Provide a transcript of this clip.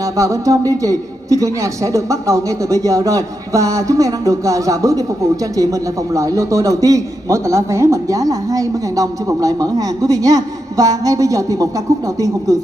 Vào bên trong đi anh chị, chương trình nhạc sẽ được bắt đầu ngay từ bây giờ rồi. Và chúng em đang được rà bước để phục vụ cho anh chị mình là vòng loại lô tô đầu tiên. Mỗi tờ lá vé mệnh giá là 20.000 đồng cho vòng loại mở hàng quý vị nha. Và ngay bây giờ thì một ca khúc đầu tiên Hùng Cường.